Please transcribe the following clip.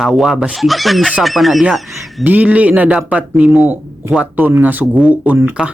Asawa, baski unsa pa na diha, dili na dapat nimo huwaton nga suguon ka.